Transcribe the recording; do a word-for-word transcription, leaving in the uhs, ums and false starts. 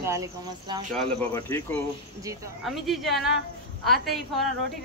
वालेकुम अस्सलाम। क्या हाल है बाबा, ठीक हो? जी। तो अम्मी जी जो है ना आते ही फौरन रोटी।